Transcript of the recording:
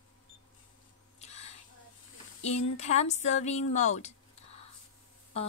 In time-saving mode,